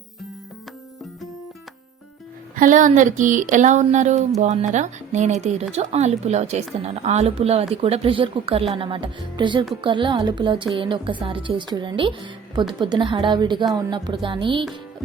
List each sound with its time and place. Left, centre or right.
2.6 s speech: right